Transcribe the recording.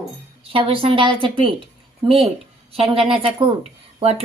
शाबू संधाळाचं पीठ, मीठ, शेंगदाण्याचा कूट.